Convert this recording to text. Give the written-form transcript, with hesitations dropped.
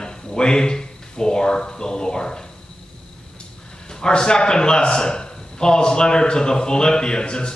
Wait for the Lord. Our second lesson, Paul's letter to the Philippians. It's